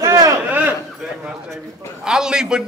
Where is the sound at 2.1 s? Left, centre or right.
Centre.